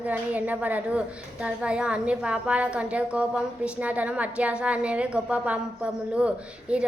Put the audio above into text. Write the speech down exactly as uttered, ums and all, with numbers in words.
అని ఎన్నబడదు. తాత్పర్యం: అన్ని పాపాల కంటే కోపం, పిసినారితనం, అత్యాశ అనేవి గొప్ప పాపములు. ఈ.